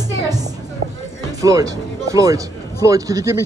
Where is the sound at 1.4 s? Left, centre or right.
Centre.